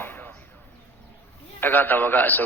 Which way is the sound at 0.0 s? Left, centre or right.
Left.